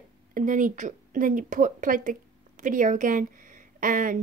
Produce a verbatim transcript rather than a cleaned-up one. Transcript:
And then he then he put played the video again, and.